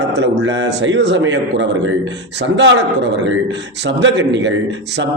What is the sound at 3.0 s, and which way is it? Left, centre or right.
A man's voice, right.